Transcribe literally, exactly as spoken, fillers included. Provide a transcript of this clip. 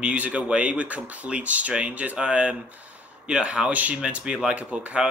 Music away with complete strangers. Um, you know, how is she meant to be a likable character?